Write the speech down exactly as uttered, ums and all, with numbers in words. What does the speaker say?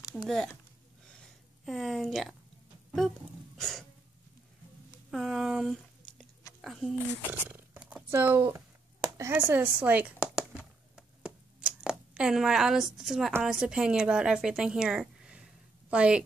Blech. And yeah. Boop. Um, um, so it has this, like, and my honest, this is my honest opinion about everything here. Like,